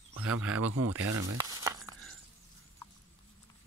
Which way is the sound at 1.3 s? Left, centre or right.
Centre.